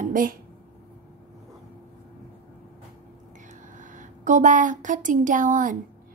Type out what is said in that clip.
B. Câu 3, cutting down on.